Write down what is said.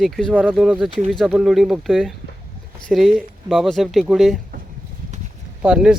21/12/2024 आपण लोडिंग बघतोय. श्री बाबासाहेब टेकुडे, पारनेर.